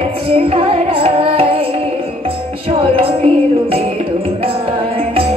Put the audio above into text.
হারাই স্মরণের বেদনায়।